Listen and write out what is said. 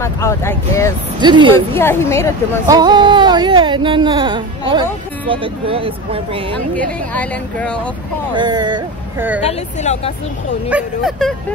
Out, I guess. Did he? Yeah, he made a demonstration. Oh, yeah, no. All right. What the girl is wearing. I'm giving island girl, of course. Her.